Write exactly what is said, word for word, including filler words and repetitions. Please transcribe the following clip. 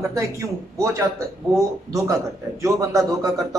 करता है। क्यों? वो चाहता है, वो धोखा करता है। जो बंदा धोखा करता।